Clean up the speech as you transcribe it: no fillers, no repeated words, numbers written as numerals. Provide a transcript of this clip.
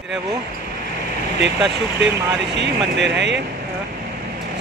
है वो देवता शुकदेव महर्षि मंदिर है ये।